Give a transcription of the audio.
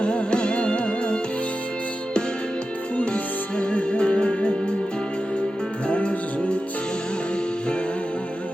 Twój sen, dar życia.